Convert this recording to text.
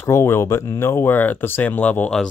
Scroll wheel, but nowhere at the same level as